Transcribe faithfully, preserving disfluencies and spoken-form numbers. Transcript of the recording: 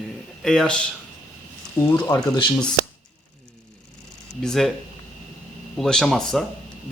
Eğer Uğur arkadaşımız bize ulaşamazsa.